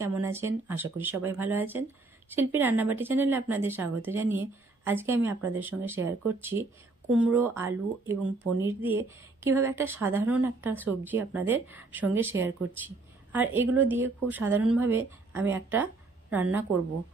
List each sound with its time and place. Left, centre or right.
0.0 s a woman's voice: centre